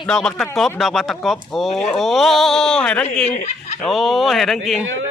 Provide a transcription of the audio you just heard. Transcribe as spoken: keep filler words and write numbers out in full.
ดอกบักตะกบ ดอกบักตะกบ โอ้โอ้ ให้ทั้งกิ่งโอ้ให้ทั้งกิ่ง